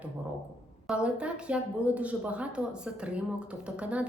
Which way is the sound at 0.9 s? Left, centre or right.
Centre.